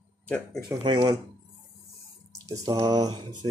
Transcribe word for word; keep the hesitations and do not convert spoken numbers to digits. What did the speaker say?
Yep, X-Men twenty-one. It's uh, let's see.